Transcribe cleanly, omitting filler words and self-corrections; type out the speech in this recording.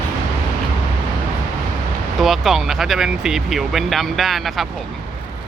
ตัวกล่องนะครับจะเป็นสีผิวเป็นดำด้านนะครับผม